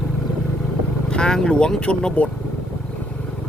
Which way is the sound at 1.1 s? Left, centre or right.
Centre.